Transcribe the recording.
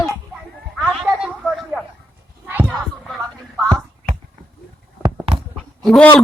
গোল।